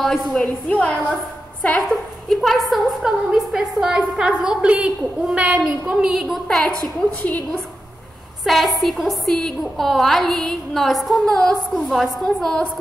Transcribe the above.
Nós, o eles e o elas, certo? E quais são os pronomes pessoais do caso oblíquo? O me, mim, comigo, te, ti, contigo, se, si, consigo, ó, ali, nós conosco, vós convosco.